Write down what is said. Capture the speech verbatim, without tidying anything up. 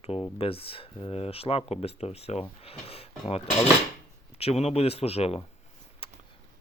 Без е, шлаку, без того всього. От. Але чи воно буде служило?